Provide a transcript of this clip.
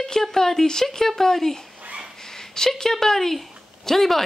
Shake your body, shake your body, shake your body. Johnny boy.